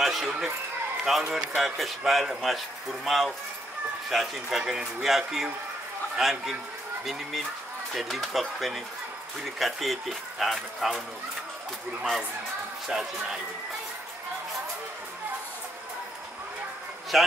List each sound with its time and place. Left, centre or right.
0.0 s speech: centre
7.9 s speech: centre
12.8 s speech: centre
17.1 s speech: centre